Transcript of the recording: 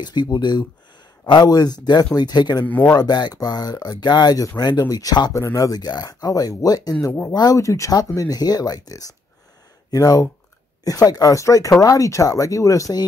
People do. I was definitely taken more aback by a guy just randomly chopping another guy. I was like, what in the world? Why would you chop him in the head like this? You know, it's like a straight karate chop. Like you would have seen.